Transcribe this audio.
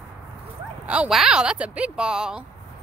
Oh, wow, that's a big ball.